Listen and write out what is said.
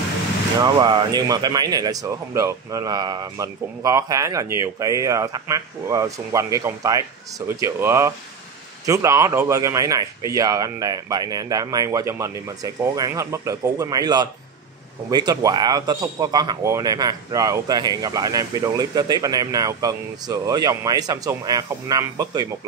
Đó, và nhưng mà cái máy này lại sửa không được, nên là mình cũng có khá là nhiều cái thắc mắc xung quanh cái công tác sửa chữa trước đó đối với cái máy này. Bây giờ bạn này anh đã mang qua cho mình thì mình sẽ cố gắng hết mức để cứu cái máy lên. Không biết kết quả kết thúc có hậu không anh em ha. Rồi ok, hẹn gặp lại anh em video clip kế tiếp. Anh em nào cần sửa dòng máy Samsung A05 bất kỳ một.